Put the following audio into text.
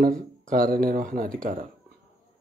కార్యనిర్వహణ అధికారాలు.